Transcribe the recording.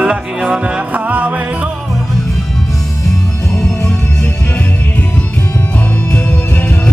Lucky on the highway going.